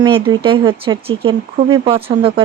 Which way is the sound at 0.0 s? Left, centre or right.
Centre.